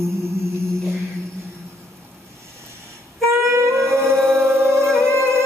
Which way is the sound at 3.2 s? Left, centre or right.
Right.